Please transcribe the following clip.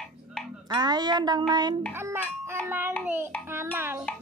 Ayo ndang main. Aman, aman nih, aman.